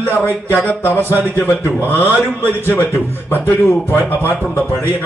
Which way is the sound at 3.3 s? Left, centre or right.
Left.